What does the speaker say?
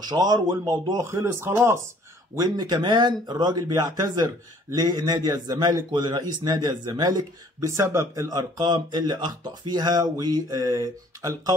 والموضوع خلص خلاص. وان كمان الراجل بيعتذر لنادي الزمالك ولرئيس نادي الزمالك بسبب الأرقام اللي أخطأ فيها. والقول.